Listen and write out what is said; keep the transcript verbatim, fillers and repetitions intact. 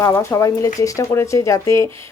বাবা সবাই মিলে চেষ্টা করেছে যাতে।